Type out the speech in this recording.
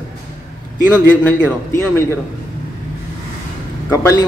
तीनों मिल के रहो, तीनों मिल के रहो। कपल नहीं।